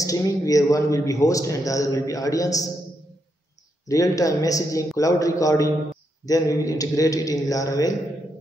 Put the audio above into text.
Streaming, where one will be host and the other will be audience. Real-time messaging, cloud recording. Then we will integrate it in Laravel.